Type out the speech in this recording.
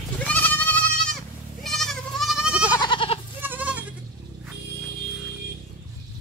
(no speech)